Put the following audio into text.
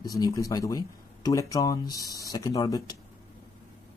This is the nucleus, by the way. 2 electrons, second orbit.